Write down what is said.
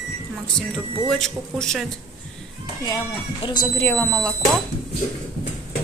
Максим тут булочку кушает. Я ему разогрела молоко.